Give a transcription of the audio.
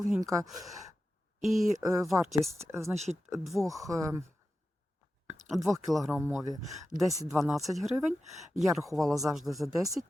Довгенька. І вартість, значить, 2 кілограмові 10-12 гривень. Я рахувала завжди за 10.